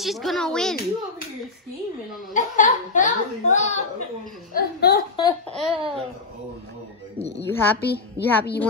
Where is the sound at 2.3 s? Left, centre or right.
Left.